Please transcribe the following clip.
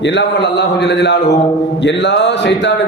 எல்லாம் வல்ல அல்லாஹ் ஜல்ல ஜலாலுஹு எல்லா ஷைத்தானின்.